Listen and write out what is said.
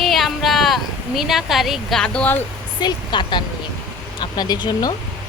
আমরা মিনাকারি গাদোয়াল সিল্ক কাতান নিয়ে আপনাদের জন্য।